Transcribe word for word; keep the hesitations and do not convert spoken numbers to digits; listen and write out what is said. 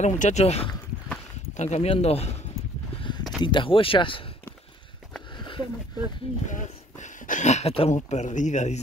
Los muchachos están cambiando distintas huellas. Estamos perdidas. Estamos perdidas, dice.